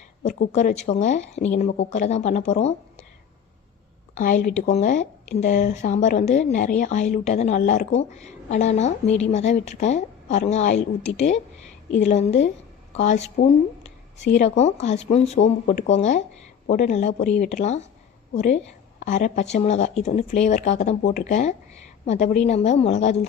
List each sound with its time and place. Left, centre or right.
0.2 s a woman's voice: left
4.1 s a woman's voice: left